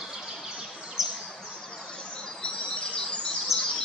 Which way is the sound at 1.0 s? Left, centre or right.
Centre.